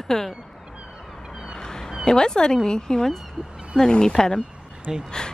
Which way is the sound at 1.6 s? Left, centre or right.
Left.